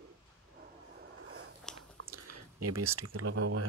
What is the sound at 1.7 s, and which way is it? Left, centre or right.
Chewing, centre.